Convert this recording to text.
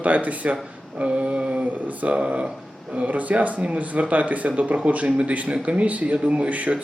Звертайтеся за роз'ясненнями, звертайтеся до проходження медичної комісії. Я думаю, що